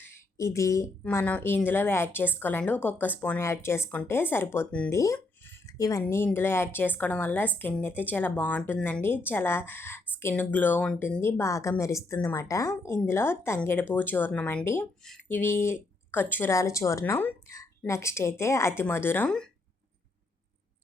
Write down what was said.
ఇది మనం ఇందులో యాడ్ చేసుకోవాలండి. ఒక్కొక్క స్పూన్ యాడ్ చేసుకుంటే సరిపోతుంది. ఇవన్నీ ఇందులో యాడ్ చేసుకోవడం వల్ల స్కిన్ అయితే చాలా బాగుంటుందండి. చాలా స్కిన్ గ్లో ఉంటుంది, బాగా మెరుస్తుంది అన్నమాట. ఇందులో తంగేడు పువ్వు చూర్ణం అండి, ఇవి కచ్చూరాల చూర్ణం. నెక్స్ట్ అయితే అతి మధురం.